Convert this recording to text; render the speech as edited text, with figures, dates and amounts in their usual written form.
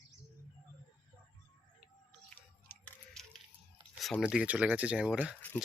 সামনের দিকে চলে গেছে জামাইবাবুরা।